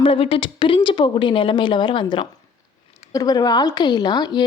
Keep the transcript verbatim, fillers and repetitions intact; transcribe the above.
நம்மளை விட்டுட்டு பிரிஞ்சு போகக்கூடிய நிலைமையில வர வந்துடும். ஒருவர் வாழ்க்கையில்.